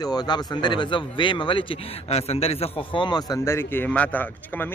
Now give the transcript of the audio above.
او دا به سندرې به زه ویم، ولې چې سندرې زه خوښوم او سندرې کې ما ته چې کومه.